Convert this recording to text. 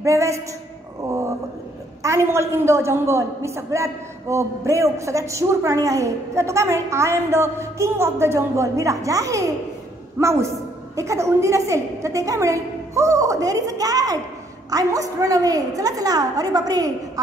Bravest animal in the jungle. मी सगळ्यात brave, सगळ्यात शूर प्राणी आहे. तर तो काय म्हणेल? I am the king of the jungle. मी राजा आहे. माऊस, एखादा उंदीर असेल तर ते काय म्हणेल? हो, there is a cat, I must run away. चला चला, अरे बापरे.